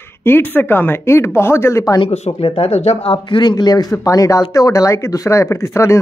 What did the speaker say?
ईंट से कम है। ईंट बहुत जल्दी पानी को सोख लेता है। तो जब आप क्यूरिंग के लिए इसमें पानी डालते हो ढलाई के दूसरा या फिर तीसरा दिन।